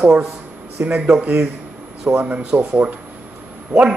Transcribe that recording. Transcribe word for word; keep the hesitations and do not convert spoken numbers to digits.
Synecdoches, so on and so forth. What